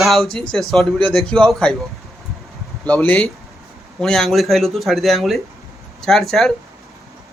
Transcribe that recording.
ହେଉଛି ସେ short video ଦେଖିବ ଆଉ ଖାଇବ। ଲଭଲି, ପୁଣି ଆଙ୍ଗୁଳି ଖାଇଲୁ ତୁ, ଛାଡ଼ିଦେ ଆଙ୍ଗୁଳି, ଛାଡ଼ ଛାଡ଼।